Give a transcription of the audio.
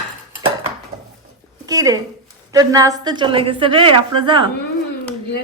কি রে, তোর নাচতে চলে গেছে রে আফরাজা।